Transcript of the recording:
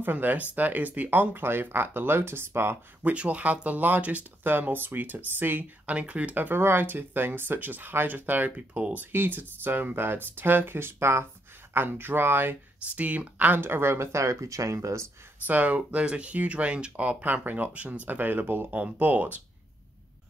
From this, there is the Enclave at the Lotus Spa, which will have the largest thermal suite at sea and include a variety of things such as hydrotherapy pools, heated stone beds, Turkish bath, and dry, steam and aromatherapy chambers. So there's a huge range of pampering options available on board.